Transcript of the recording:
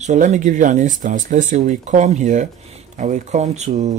So let me give you an instance. Let's say we come here and we come to